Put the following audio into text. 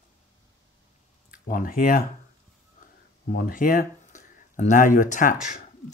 One here and one here. And now you attach